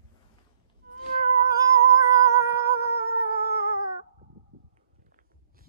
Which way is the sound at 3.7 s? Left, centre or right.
Centre.